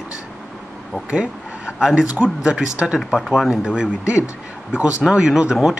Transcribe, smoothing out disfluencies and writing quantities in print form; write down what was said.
Okay? And it's good that we started part one in the way we did, because now you know the motive.